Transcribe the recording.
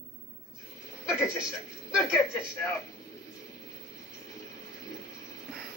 Look at yourself. Look at yourself.